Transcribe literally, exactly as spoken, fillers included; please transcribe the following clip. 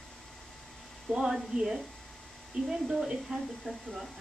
Sad here, even though it has a kasra.